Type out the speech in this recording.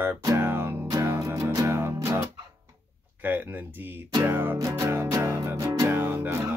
Down, down, down, down, up. Okay, and then D, down, up, down, down, down, up, down, down,